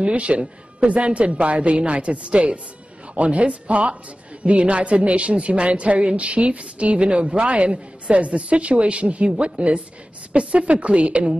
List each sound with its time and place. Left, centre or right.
0.0 s a woman's voice: right